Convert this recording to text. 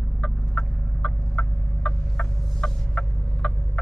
(no speech)